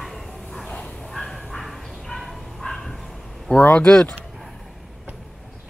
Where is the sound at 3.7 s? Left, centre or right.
Left.